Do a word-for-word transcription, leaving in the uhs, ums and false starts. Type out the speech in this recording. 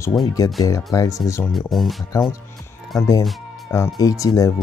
So when you get there, apply the licenses on your own account, and then um, eighty level.